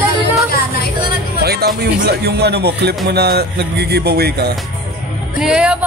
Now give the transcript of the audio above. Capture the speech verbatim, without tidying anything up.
Pakita mo yung vlog, yung ano mo, clip mo na nag-giveaway ka. Niyayabang.